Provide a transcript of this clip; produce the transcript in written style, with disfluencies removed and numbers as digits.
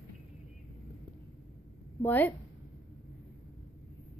What?